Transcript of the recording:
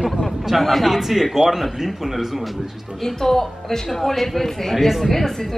Čakaj, a WC je gor na blimpu, ne razumem zdaj čisto. In to, veš, kako lep WC. Ja, seveda, saj to.